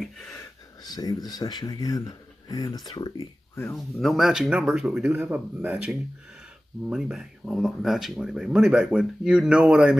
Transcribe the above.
Save the session again. And a 3. Well, no matching numbers, but we do have a matching money bag. Well, not matching money bag. Money bag win. You know what I mean.